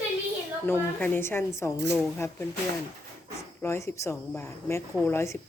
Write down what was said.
นมคาร์เนชั่น2โลครับเพื่อนๆ112 บาท แมคโคร